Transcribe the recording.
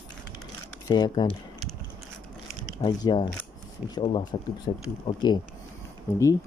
Saya akan ajar insya-Allah satu persatu. Okey. Jadi.